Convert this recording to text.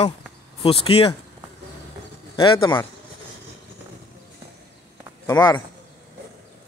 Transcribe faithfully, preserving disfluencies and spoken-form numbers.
Fusquinha. É, Tamara. Tamara.